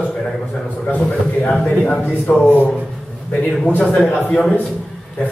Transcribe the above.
Espera que no sea nuestro caso, pero que han visto venir muchas delegaciones de